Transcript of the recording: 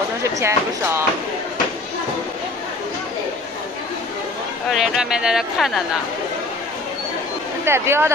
东西便宜不少。还有人专门在这看着呢，带标的。